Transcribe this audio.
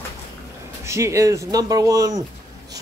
She is number one.